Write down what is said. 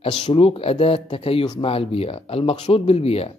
السلوك أداة تكيف مع البيئة. المقصود بالبيئة.